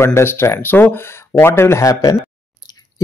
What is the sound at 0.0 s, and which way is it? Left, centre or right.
Speech, left.